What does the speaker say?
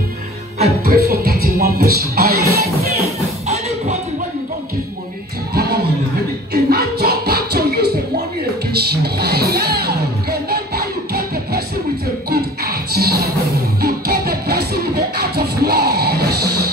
I pray for 31%. Anybody when you don't give money, he not turn back to use the money against you. Remember, you get the person with a good heart. You get the person with the heart of love.